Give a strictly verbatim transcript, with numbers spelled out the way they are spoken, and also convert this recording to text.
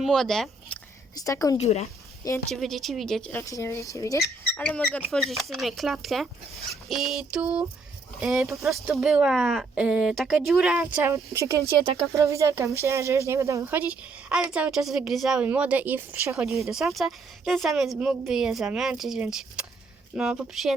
Młode z taką dziurę. Nie wiem, czy będziecie widzieć, raczej nie będziecie widzieć, ale mogę otworzyć w sumie klatkę. I tu y, po prostu była y, taka dziura, cały, przykręciłem taka prowizorka. Myślałem, że już nie będą wychodzić, ale cały czas wygryzały młode i przechodziły do samca. Ten samiec mógłby je zamęczyć, więc no poprosiłem.